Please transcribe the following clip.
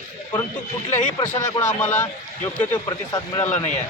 परंतु कुठल्याही प्रशासनाकडून आम्हाला योग्य तो प्रतिसाद मिळाला नाही आहे.